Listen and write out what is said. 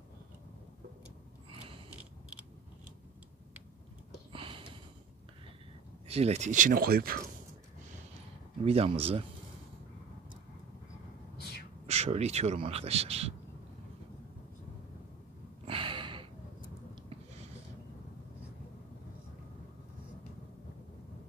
Jileti içine koyup vidamızı şöyle itiyorum arkadaşlar.